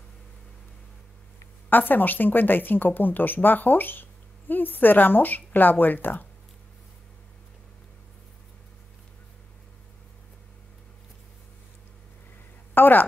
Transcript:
Hacemos 55 puntos bajos y cerramos la vuelta. Ahora